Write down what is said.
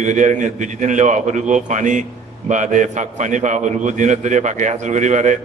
gorí ar niyot goijjé de héndilla ówa foribó, faní baade fak faní fa foribó, zinor zoriya faki hásil gorí fare.